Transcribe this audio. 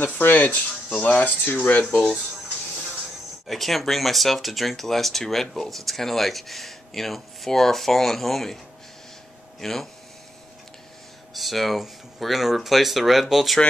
The fridge, the last two Red Bulls. I can't bring myself to drink the last two Red Bulls. It's kind of like, you know, for our fallen homie, you know? So we're going to replace the Red Bull tray.